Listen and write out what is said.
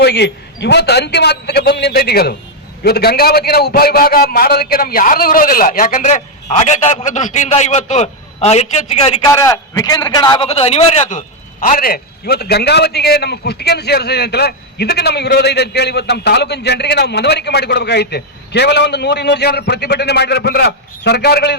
ಹೋಗಿ ಇವತ್ತು ಅಂತಿಮ ಹಂತಕ್ಕೆ ಬಂದು ನಿಂತೈತಿ ಈಗ ಅದು. ಇವತ್ತು ಗಂಗಾವತಿನ ಉಪವಿಭಾಗ ಮಾಡೋದಕ್ಕೆ ನಮ್ಗೆ ಯಾರ್ದು ವಿರೋಧಿಲ್ಲ. ಯಾಕಂದ್ರೆ ಆಡಳಿತಾತ್ಮಕ ದೃಷ್ಟಿಯಿಂದ ಇವತ್ತು ಹೆಚ್ಚೆಚ್ಚಿಗೆ ಅಧಿಕಾರ ವಿಕೇಂದ್ರೀಕರಣ ಆಗಬೇಕು, ಅನಿವಾರ್ಯ ಅದು. ಆದ್ರೆ ಇವತ್ತು ಗಂಗಾವತಿಗೆ ನಮ್ಮ ಕುಷ್ಟಗಿಯನ್ನು ಸೇರಿಸಿದೆ ಅಂತಲ್ಲ, ಇದಕ್ಕೆ ನಮಗೆ ವಿರೋಧ ಇದೆ ಅಂತೇಳಿ ಇವತ್ತು ನಮ್ಮ ತಾಲೂಕಿನ ಜನರಿಗೆ ನಾವು ಮನವರಿಕೆ ಮಾಡಿಕೊಡ್ಬೇಕಾಗೈತೆ. ಕೇವಲ ಒಂದು 100-200 ಜನರು ಪ್ರತಿಭಟನೆ ಮಾಡಿದ್ರಪ್ಪ ಅಂದ್ರೆ ಸರ್ಕಾರಗಳು.